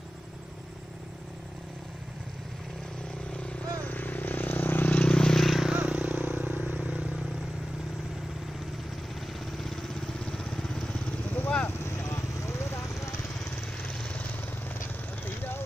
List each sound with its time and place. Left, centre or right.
3.8 s vehicle: left; by 5.7 s centre
5.7 s vehicle: centre
9.6 s vehicle: centre
11.6 s vehicle: left
13.9 s vehicle: centre
15.2 s vehicle: left